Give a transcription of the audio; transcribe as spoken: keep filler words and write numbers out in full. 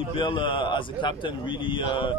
Bill, uh, as a captain, really uh,